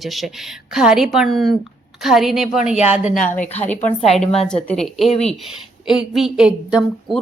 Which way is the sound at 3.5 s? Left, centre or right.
Centre.